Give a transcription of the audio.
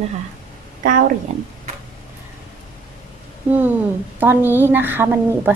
นะคะ9เหรียญ ตอนนี้นะคะมันมีอุป